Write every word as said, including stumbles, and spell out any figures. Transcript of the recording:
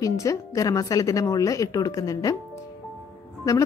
Pinch garam masala ഇതിന്റെ മുകളിൽ ഇട്ട് കൊടുക്കുന്നുണ്ട്. നമ്മൾ